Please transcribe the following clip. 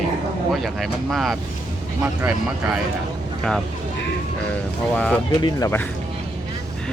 บ่อยากให้มันมาไกลมาไกลนะ ครับ เออเพราะว่า ฝนก็ลิ้นแล้วไป